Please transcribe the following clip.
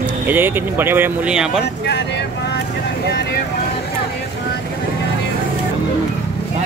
ये देखिए कितनी बढ़िया बढ़िया मूली यहाँ पर।